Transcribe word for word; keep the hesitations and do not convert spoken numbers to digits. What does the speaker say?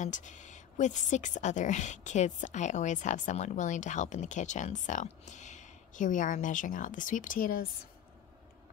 And with six other kids, I always have someone willing to help in the kitchen. So here we are measuring out the sweet potatoes.